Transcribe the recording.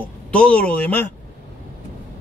Todo lo demás.